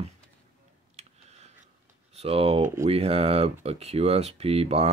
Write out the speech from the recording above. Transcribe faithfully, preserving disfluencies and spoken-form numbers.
So we have a Q S P box.